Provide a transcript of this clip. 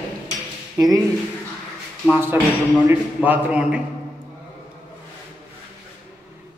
ఇది master బెడ్రూమ్లోని bathroom అండి.